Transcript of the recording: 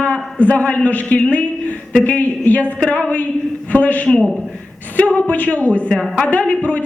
Загальношкільний такий яскравий флешмоб. З цього почалося, а далі протягом.